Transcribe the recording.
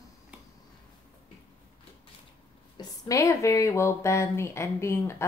This may have very well been the ending